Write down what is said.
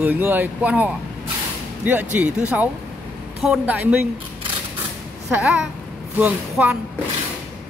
Gửi người quan họ. Địa chỉ thứ 6, thôn Đại Minh, xã Phường Khoan.